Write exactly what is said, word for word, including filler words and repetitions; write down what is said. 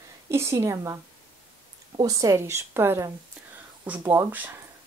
E cinema ou séries para os blogs.